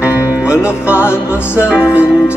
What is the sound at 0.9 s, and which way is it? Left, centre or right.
Music, left.